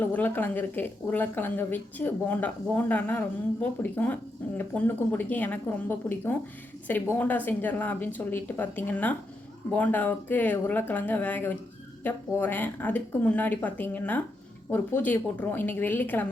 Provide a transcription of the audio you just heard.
உருளைக்கிழங்கு இருக்குது. உருளைக்கிழங்கை வச்சு போண்டானா ரொம்ப பிடிக்கும். எங்கள் பொண்ணுக்கும் பிடிக்கும், எனக்கும் ரொம்ப பிடிக்கும். சரி போண்டா செஞ்சிடலாம் அப்படின்னு சொல்லிட்டு பார்த்திங்கன்னா போண்டாவுக்கு உருளைக்கிழங்க வேக வைக்க போகிறேன். அதுக்கு முன்னாடி பார்த்திங்கன்னா ஒரு பூஜையை போட்டுருவோம். இன்றைக்கி வெள்ளிக்கிழமை.